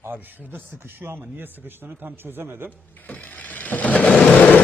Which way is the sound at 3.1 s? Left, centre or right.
Left.